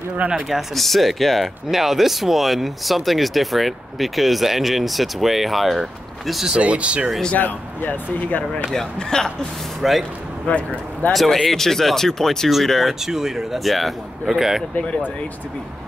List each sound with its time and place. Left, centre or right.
0.5 s speech: centre
6.6 s speech: right
7.3 s speech: left
8.7 s speech: centre
9.8 s speech: centre
10.5 s speech: left
11.1 s speech: centre
13.0 s speech: centre